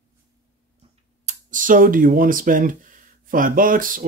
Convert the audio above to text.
So do you want to spend $5?